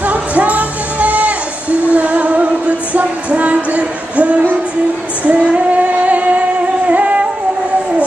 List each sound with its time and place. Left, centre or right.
0.0 s music: right
5.3 s female singing: right
6.9 s music: right